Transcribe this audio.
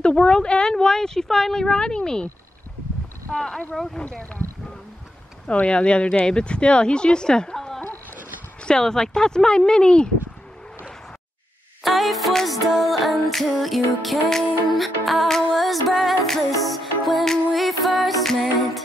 The world end? Why is she finally riding me? I rode him bareback, Mom. Oh yeah, the other day, but still, he's used to. Stella's like, that's my mini. Life was dull until you came. I was breathless when we first met.